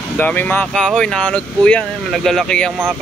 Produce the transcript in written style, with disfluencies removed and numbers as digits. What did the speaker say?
Daming mga kahoy, naanod po yan. Naglalaki ang mga